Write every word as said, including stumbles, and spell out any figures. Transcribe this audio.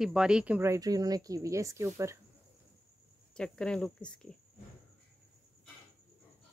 बारीक एम्ब्रॉयडरी उन्होंने की हुई है इसके ऊपर। चेक करें लुक इसकी।